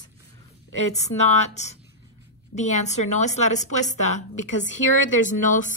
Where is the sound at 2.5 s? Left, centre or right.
Left.